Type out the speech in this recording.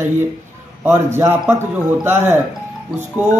चाहिए। और जापक जो होता है उसको